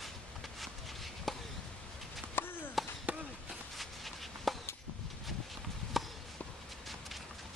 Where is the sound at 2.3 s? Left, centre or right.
Left.